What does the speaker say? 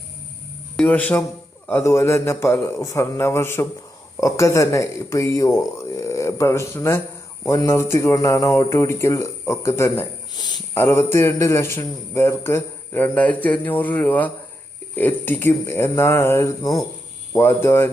ഈ വർഷം അതുപോലെ തന്നെ ഭരണവർഷം ഒക്കെ തന്നെ ഇപ്പം ഈ പെൻഷനെ മുൻനിർത്തിക്കൊണ്ടാണ് വോട്ട് പിടിക്കൽ ഒക്കെ തന്നെ. 62 ലക്ഷം പേർക്ക് 2500 രൂപ എത്തിക്കും എന്നായിരുന്നു വാഗ്ദാനം.